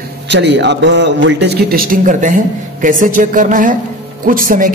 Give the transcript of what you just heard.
चलिए अब वोल्टेज की टेस्टिंग करते हैं। कैसे चेक करना है, कुछ समय।